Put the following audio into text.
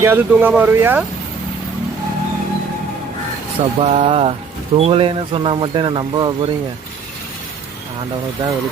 எங்கேயாவது தூங்காம வருவியா? சபா தூங்கலைன்னு சொன்னால் மட்டும் என்ன நம்ப போகிறீங்க? ஆண்டவனுக்கு தான்.